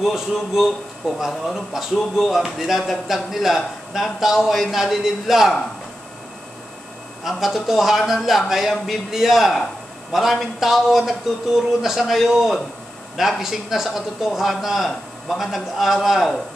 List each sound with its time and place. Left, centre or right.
0.0 s a man's voice: centre
7.2 s a man's voice: centre